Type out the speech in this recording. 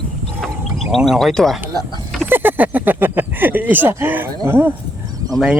Mukhang okay ito ah. Isa. Ah, mamaya.